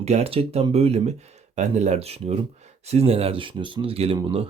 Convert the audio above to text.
Bu gerçekten böyle mi? Ben neler düşünüyorum? Siz neler düşünüyorsunuz? Gelin bunu